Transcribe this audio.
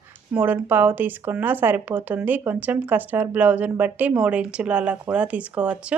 3.25 తీసుకున్నా సరిపోతుంది. కొంచెం కస్టమర్ బ్లౌజుని బట్టి 3 ఇంచులు అలా కూడా తీసుకోవచ్చు.